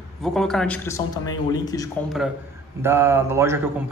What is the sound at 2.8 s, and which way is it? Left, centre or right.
Speech, centre.